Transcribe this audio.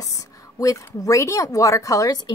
With Radiant Watercolors.